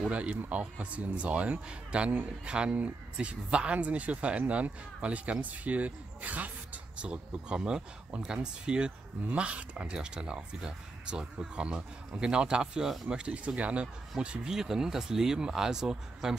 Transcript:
Oder eben auch passieren sollen, dann kann sich wahnsinnig viel verändern, weil ich ganz viel Kraft zurückbekomme und ganz viel Macht an der Stelle auch wieder zurückbekomme. Und genau dafür möchte ich so gerne motivieren, das Leben also beim